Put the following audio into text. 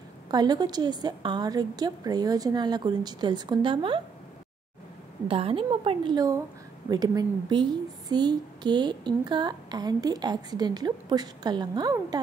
కలుగ చేసే ఆరోగ్య ప్రయోజనాల గురించి తెలుసుకుందామా? దానిమ్మ పండులో vitamin B, C, K ఇంకా యాంటీ ఆక్సిడెంట్లు పుష్కలంగా ఉంటాయి.